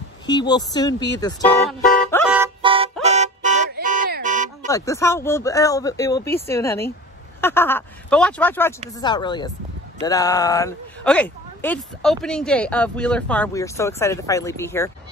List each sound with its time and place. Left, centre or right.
0.3 s speech: centre
1.7 s music: centre
2.2 s music: centre
2.6 s music: centre
4.6 s speech: centre